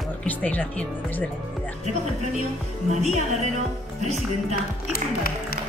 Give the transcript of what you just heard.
Que estáis haciendo desde la entidad. Recoge el premio María Guerrero, presidenta y fundadora.